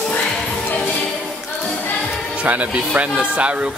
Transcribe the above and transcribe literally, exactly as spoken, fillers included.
Trying to befriend the Saru.